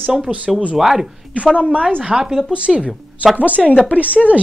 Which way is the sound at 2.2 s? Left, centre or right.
Centre.